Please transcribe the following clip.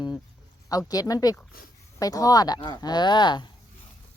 เอาเกล็ดมันไปทอดอ่ะ เออ